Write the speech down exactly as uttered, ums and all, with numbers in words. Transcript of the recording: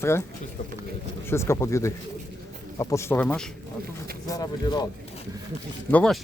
Wszystko po dwie dychy. Wszystko po dwie dychy. A pocztowe masz? A to zaraz będzie lot. No właśnie.